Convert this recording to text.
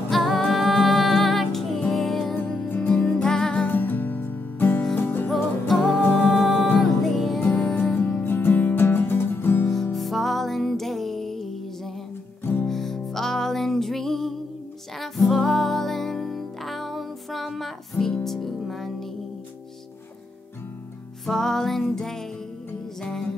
Falling days and falling dreams, and I've fallen down from my feet to my knees. Falling days and